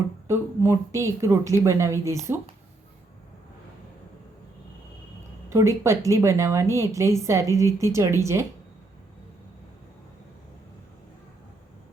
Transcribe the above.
મોટી એક રોટલી બનાવી દઈશું. થોડીક પતલી બનાવવાની એટલે સારી રીતે ચડી જાય.